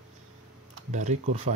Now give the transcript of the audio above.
Dari kurva.